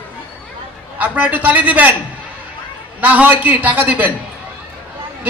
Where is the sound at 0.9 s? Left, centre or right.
Right.